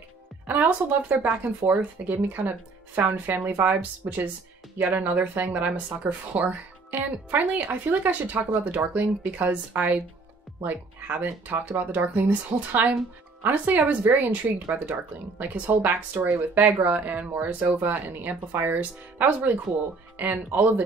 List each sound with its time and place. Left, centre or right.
0.5 s speech: right